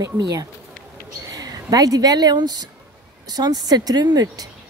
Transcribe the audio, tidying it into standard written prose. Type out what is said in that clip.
Mit mir. Weil die Welle uns sonst zertrümmert.